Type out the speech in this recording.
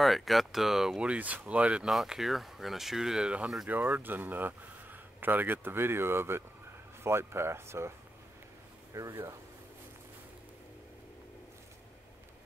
Alright, got Woody's lighted nock here. We're going to shoot it at 100 yards and try to get the video of it flight path. So here we go.